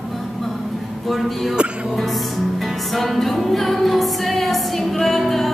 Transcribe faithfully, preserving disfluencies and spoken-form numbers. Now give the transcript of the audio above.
Mamá, por Dios, Sandunga, no seas ingrata.